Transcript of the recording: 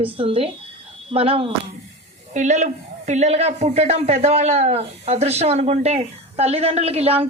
ఇస్తుంది. మనం పిల్లలుగా పుట్టడం పెద్దవాళ్ళ అదృష్టం అనుకుంటే తల్లిదండ్రులకి ఇలాంటి.